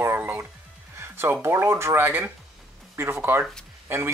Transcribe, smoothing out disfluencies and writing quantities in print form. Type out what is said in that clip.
Borreload. So Borreload Dragon, beautiful card. And we